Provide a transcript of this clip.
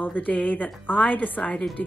The day that I decided to